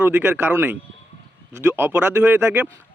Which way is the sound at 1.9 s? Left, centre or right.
Right.